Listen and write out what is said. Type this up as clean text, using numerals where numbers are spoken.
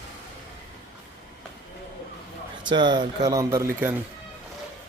حتى ال calandre اللي كان.